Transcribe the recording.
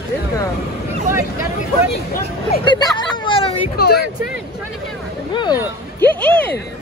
This girl. Record, you gotta record. I don't want to record. Turn the camera. Bro, get in.